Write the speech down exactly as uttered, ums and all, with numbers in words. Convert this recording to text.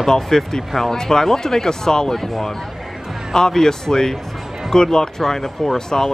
About fifty pounds, but I love to make a solid one. Obviously, good luck trying to pour a solid.